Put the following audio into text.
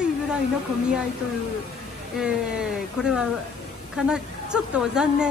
いぐらいの混み合いという、これはちょっと残念。